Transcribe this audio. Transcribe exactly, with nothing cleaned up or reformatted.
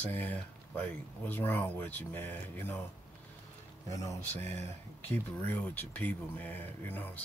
Saying? Like, what's wrong with you, man? You know, you know what I'm saying? Keep it real with your people, man. You know what I'm saying?